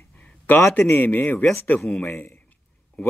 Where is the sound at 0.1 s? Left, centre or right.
Left.